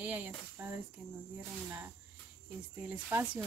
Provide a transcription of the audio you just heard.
Ella y a sus padres que nos dieron el espacio.